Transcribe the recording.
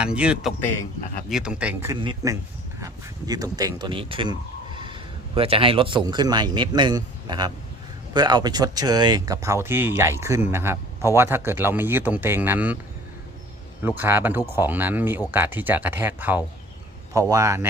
การยืดตรงเตงนะครับ ยืดตรงเตงขึ้นนิดนึงนะครับ ยืดตรงเตงตัวนี้ขึ้น เพื่อจะให้รถสูงขึ้นมาอีกนิดนึงนะครับ เพื่อเอาไปชดเชยกับเพลาที่ใหญ่ขึ้นนะครับ เพราะว่าถ้าเกิดเราไม่ยืดตรงเตงนั้น ลูกค้าบรรทุกของนั้นมีโอกาสที่จะกระแทกเพลา เพราะว่าแน